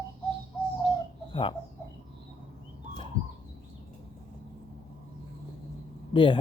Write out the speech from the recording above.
ครับ เนี่ย